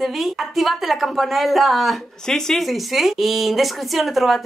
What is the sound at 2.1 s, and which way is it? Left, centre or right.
Speech, centre.